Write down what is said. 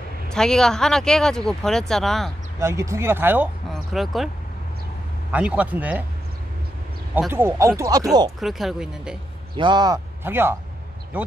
자기가 하나 깨가지고 버렸잖아. 야, 이게 두 개가 다요? 어, 그럴걸? 아닐 것 같은데. 아우, 뜨거워. 아우, 뜨거워. 아, 뜨거워. 그렇게 알고 있는데. 야, 자기야.